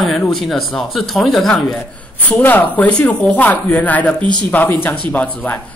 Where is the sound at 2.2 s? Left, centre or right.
Left.